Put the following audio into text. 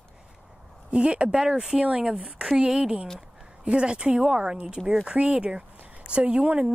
You get a better feeling of creating, because that's who you are on YouTube. You're a creator. So you want to